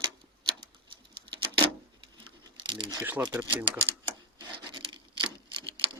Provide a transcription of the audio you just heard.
І пішла тряпчинка.